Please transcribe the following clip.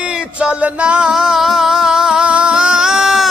চল না।